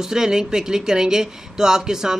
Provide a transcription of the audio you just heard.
दूसरे लिंक पे क्लिक करेंगे तो आपके सामने।